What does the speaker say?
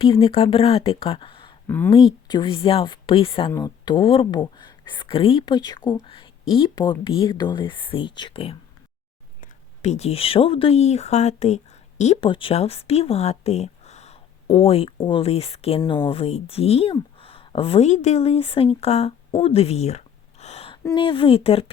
Півника братика, миттю взяв писану торбу, скрипочку і побіг до лисички. Підійшов до її хати і почав співати. Ой, у лиски новий дім, вийди, лисонька, у двір. Не витерпів.